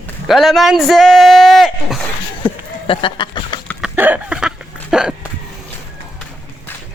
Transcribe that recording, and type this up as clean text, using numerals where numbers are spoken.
Kalamansi!